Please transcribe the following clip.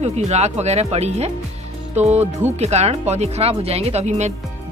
क्योंकि राख वगैरह पड़ी है तो धूप के कारण पौधे खराब हो जाएंगे। तो अभी मैं